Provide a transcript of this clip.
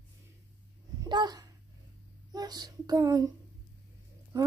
Let's go.